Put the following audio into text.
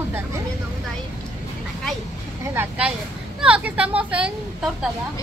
Comiendo una ahí, en la calle. En la calle. No, aquí estamos en Torta, ¿verdad?